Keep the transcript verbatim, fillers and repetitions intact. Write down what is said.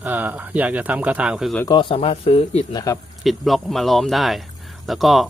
อยากจะทำกระถางสวยๆก็สามารถซื้ออิฐนะครับอิฐบล็อกมาล้อมได้ แล้วก็